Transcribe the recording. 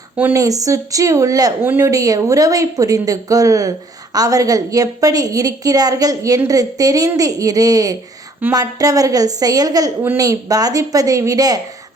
உன்னை சுற்றி உள்ள உன்னுடைய உறவை புரிந்து கொள். அவர்கள் எப்படி இருக்கிறார்கள் என்று தெரிந்து இரு. மற்றவர்கள் செயல்கள் உன்னை பாதிப்பதை விட.